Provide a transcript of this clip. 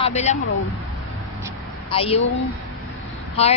Kabilang road ay yung